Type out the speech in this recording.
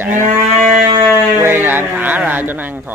Quen là em thả ra cho nó ăn thoải.